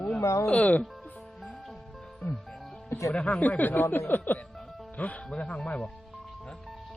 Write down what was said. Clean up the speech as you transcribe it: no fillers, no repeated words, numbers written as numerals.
เมา เออ บ่ได้ห้างไหมบ่ นอนเลย ฮะบ่ได้ห้างไหมบ่